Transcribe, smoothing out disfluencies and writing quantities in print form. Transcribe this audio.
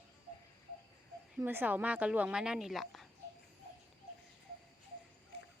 มื้อเช้ามาก็ล่วงมาแนวนี้ล่ะ